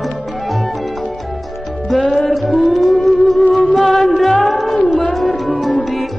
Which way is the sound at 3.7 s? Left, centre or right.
Centre.